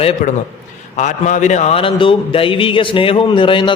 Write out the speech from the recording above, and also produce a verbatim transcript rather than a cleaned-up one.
പറയപ്പെടുന്നു. ആത്മാവിന് ആനന്ദവും ദൈവിക സ്നേഹവും നിറയുന്ന.